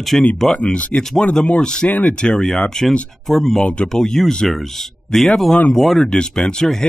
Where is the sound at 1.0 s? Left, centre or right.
Centre.